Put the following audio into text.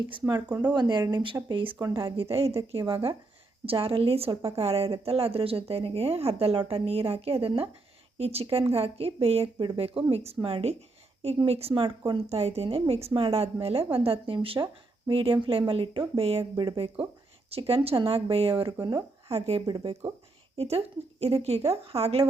Mix ಮಾಡಿಕೊಂಡು 1-2 ನಿಮಿಷ ಬೇಯಿಸ್ಕೊಂಡಾಗಿದೆ. ಇದಕ್ಕೆ ಇವಾಗ ಜಾರಲ್ಲಿ ಸ್ವಲ್ಪ ಖಾರ ಇರುತ್ತಲ್ಲ, ಅದ್ರ ಜೊತೆಗೆ ಅರ್ಧ ಲೋಟ ನೀರು ಹಾಕಿ ಅದನ್ನು ಈ ಚಿಕನ್ಗೆ ಹಾಕಿ ಬೇಯಕ್ಕೆ ಬಿಡಬೇಕು ಮಿಕ್ಸ್ ಮಾಡಿ. ಈಗ ಮಿಕ್ಸ್ ಮಾಡ್ಕೊತಾ ಇದ್ದೀನಿ. ಮಿಕ್ಸ್ ಮಾಡಾದಮೇಲೆ ಒಂದು 10 ನಿಮಿಷ ಮೀಡಿಯಮ್ ಫ್ಲೇಮಲ್ಲಿಟ್ಟು ಬೇಯಕ್ಕೆ ಬಿಡಬೇಕು. ಚಿಕನ್ ಚೆನ್ನಾಗಿ ಬೇಯೋವರೆಗೂ ಹಾಗೆ ಬಿಡಬೇಕು. ಇದಕ್ಕೀಗ ಆಗಲೇ.